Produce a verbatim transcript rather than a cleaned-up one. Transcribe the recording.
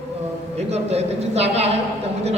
हे करतोय, त्यांची जागा आहे, त्यामध्ये.